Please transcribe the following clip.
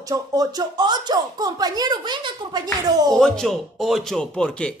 8, 8, 8. Compañero, venga, compañero. 8, 8, porque